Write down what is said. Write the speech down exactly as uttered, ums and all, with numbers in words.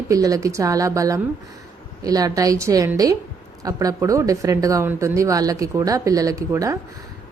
పిల్లలకి చాలా బలం. ఇలా ట్రై చేయండి అప్పుడప్పుడు, డిఫరెంట్గా ఉంటుంది వాళ్ళకి కూడా, పిల్లలకి కూడా.